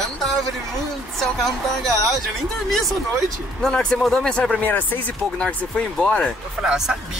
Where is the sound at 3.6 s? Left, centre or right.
Centre.